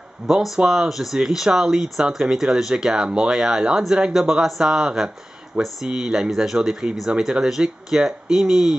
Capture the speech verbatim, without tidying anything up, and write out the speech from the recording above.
Bonsoir, je suis Richard Lee du Centre météorologique à Montréal, en direct de Brossard. Voici la mise à jour des prévisions météorologiques émises.